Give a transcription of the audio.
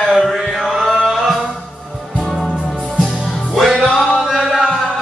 Carry on with all that I.